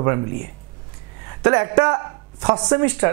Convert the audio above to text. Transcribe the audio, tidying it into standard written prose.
Paper মিলিয়ে। তাহলে একটা ফার্স্ট সেমিস্টার।